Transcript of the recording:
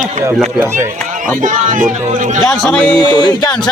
Tilapia. Diyan sa may, May hito rin. Diyan sa